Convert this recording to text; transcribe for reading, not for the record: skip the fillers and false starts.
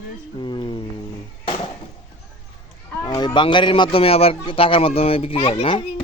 ওই বাঙ্গারির মাধ্যমে আবার টাকার মাধ্যমে বিক্রি করেন না?